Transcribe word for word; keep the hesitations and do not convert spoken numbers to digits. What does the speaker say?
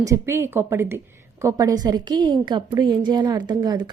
అని చెప్పి కోప్పడిద్ది. కోప్పడేసరికి ఇంక అప్పుడు ఏం చేయాలో అర్థం కాదు.